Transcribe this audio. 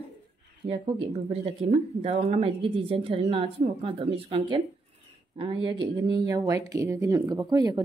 Iako ge·bri dakeming. Da·o anga maidake design tarina nangachim, uako anga da·o mesokanggen. Ia ge·gni, ia white ge·gni on·gipako iako.